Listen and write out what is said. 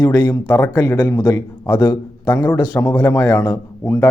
യുടെയും തറക്കല്ലിടൽ മുതൽ അത് തങ്ങളുടെ ശ്രമഫലമായാണ്.